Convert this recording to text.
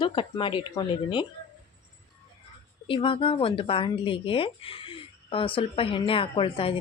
Cut ಮಾಡಿ ಇಟ್ಕೊಂಡಿದ್ದೀನಿ. ಇವಾಗ ಒಂದು ಬಾಣಲಿಗೆ ಸ್ವಲ್ಪ ಎಣ್ಣೆ ಹಾಕ್ಕೊಳ್ತಾ ಇದ್ದೀನಿ.